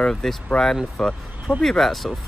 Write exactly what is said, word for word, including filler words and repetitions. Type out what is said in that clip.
Of this brand for probably about sort of